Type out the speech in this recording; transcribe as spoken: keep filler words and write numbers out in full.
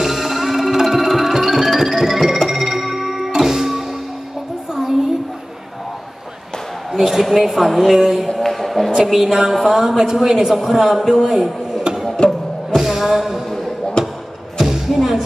เป็นเจ้าใส ไม่คิดไม่ฝันเลย จะมีนางฟ้ามาช่วยในสงครามด้วย แม่นาง แม่นาง